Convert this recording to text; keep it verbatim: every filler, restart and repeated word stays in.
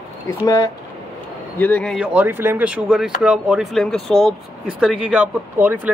इसमें ये देखें, ये ओरिफ्लेम के शुगर स्क्रब, ओरिफ्लेम के सोप्स, इस तरीके के आपको ओरिफ्लेम।